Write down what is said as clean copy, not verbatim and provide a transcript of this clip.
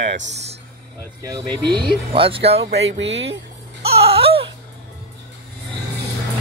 Yes. Let's go, baby. Let's go, baby.